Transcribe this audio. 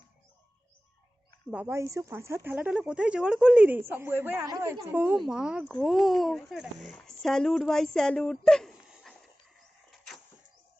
বাবা, এইসব কাঁসার থালা টালা কোথায় জোগাড় করলি রে? সব বয়ে বয়ে আনা হয়েছে। ও মা গো, স্যালুট ভাই, স্যালুট।